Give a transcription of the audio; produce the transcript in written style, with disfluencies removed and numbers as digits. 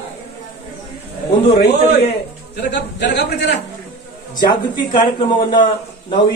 ಒಂದು ರೈತರಿಗೆ ಜಾಗೃತಿ ಕಾರ್ಯಕ್ರಮವನ್ನ ನಾವು.